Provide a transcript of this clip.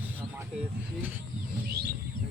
মাঠে এসেছি।